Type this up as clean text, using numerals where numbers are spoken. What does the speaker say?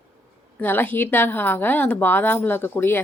நல்லா ஹீட்டாக ஆக அந்த பாதாமில் இருக்கக்கூடிய